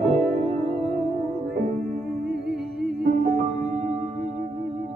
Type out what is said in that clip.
Holy.